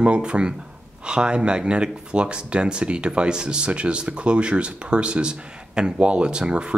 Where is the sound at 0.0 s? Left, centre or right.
Right.